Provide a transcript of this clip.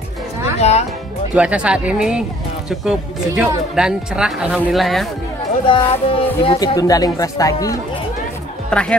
Cuaca saat ini cukup sejuk dan cerah, alhamdulillah ya. Di Bukit Gundaling Brastagi. Terakhir